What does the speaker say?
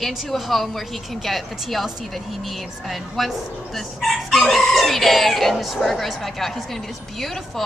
Into a home where he can get the TLC that he needs. And once the skin gets treated and his fur grows back out, he's going to be this beautiful